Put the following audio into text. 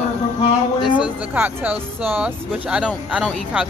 This is the cocktail sauce, which I don't eat cocktail.